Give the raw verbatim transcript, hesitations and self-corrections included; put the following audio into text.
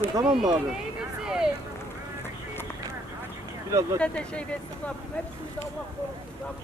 Tamam mı abi? İyi misin? Biraz daha. De şey versin Rabbim. Hepsini de Allah korusun. Rabbim.